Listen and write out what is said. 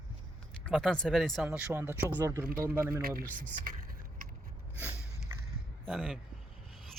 Vatansever insanlar şu anda çok zor durumda, ondan emin olabilirsiniz. Yani.